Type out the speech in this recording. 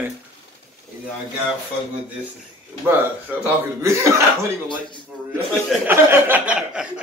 You know, I gotta fuck with this. Bruh, stop talking to me. I don't even like you for real.